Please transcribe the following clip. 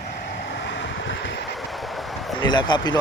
อันนี้แหละครับพี่น้อง